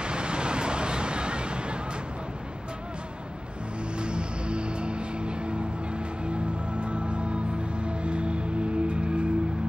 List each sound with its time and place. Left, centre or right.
0.0 s vehicle: right
4.0 s music: right